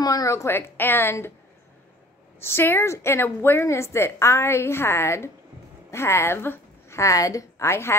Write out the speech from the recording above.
On real quick and share an awareness that I have.